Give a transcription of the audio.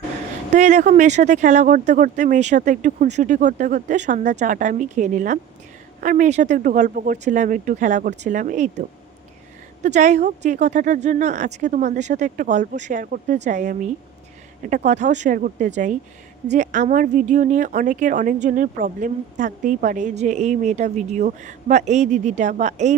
তো এই দেখো, মেয়ের সাথে খেলা করতে করতে, মেয়ের সাথে একটু খুনসুটি করতে করতে সন্ধ্যা চাটা আমি খেয়ে নিলাম। আর মেয়ের সাথে একটু গল্প করছিলাম, একটু খেলা করছিলাম, এই তো। তো যাই হোক, যে কথাটার জন্য আজকে তোমাদের সাথে একটা গল্প শেয়ার করতে চাই, আমি একটা কথাও শেয়ার করতে চাই যে আমার ভিডিও নিয়ে অনেকের অনেকজনের প্রবলেম থাকতেই পারে যে এই মেয়েটা ভিডিও বা এই দিদিটা বা এই।